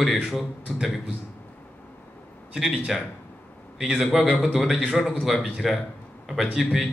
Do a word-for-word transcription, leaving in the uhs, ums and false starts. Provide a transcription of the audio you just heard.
Ibikoresho tutabiguze kinini cyane. Nigeze kubabwira ko tubona gishobora no kutwambikira amakipe.